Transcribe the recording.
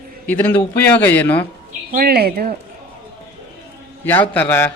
ಇದರಿಂದ ಉಪಯೋಗ ಏನು? ಒಳ್ಳೆಯದು. ಯಾವ ಥರ?